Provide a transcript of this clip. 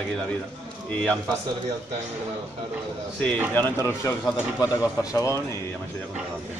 Aquí la vida. I em Fa servir el timer del hardware de... Sí, hi ha una interrupció que salta 50 cops per segon i amb això ja controla el temps.